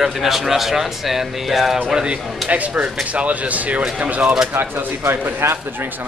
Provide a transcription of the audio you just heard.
Of the Mission Restaurants and one of the expert mixologists here when it comes to all of our cocktails. He probably put half the drinks on.